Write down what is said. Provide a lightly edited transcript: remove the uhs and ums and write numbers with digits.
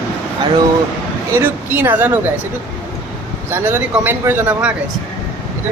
আৰু এইটো কি নাজানো গাইছ, এইটো জানে যদি কমেণ্ট কৰি জনাব হা গাইছ। এইটো।